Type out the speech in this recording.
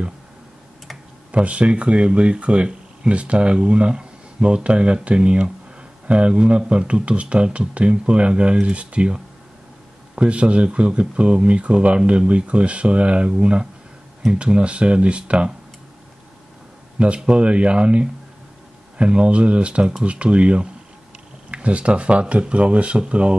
Par secoli e bricole de sta laguna bota el ga tegnìo, la laguna par tuto st'altro tempo la ga resistìo. Questo xe queo che poro Mico varda e bricole sora la laguna int'una sera d'istà. Daspò dei ani el Mose xe stà costruìo, xe stà fate prove so prove.